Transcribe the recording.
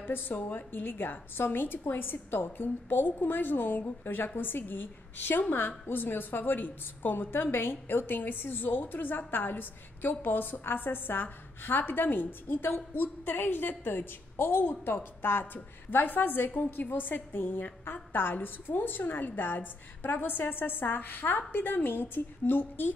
Pessoa e ligar. Somente com esse toque um pouco mais longo, eu já consegui chamar os meus favoritos. Como também eu tenho esses outros atalhos que eu posso acessar rapidamente. Então, o 3D Touch ou o toque tátil vai fazer com que você tenha atalhos, funcionalidades para você acessar rapidamente no